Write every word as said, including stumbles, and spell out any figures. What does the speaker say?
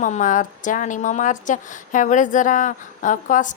ममाअर्थच्या. आणि ममाअर्थच्या ह्यावेळेस जरा कॉस्ट.